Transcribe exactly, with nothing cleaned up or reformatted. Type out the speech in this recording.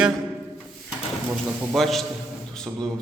Можна побачити, особливо.